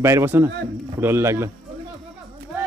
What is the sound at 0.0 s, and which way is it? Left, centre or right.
Speech, centre.